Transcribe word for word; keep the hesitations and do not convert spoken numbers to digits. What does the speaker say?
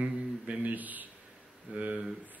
Wenn ich äh,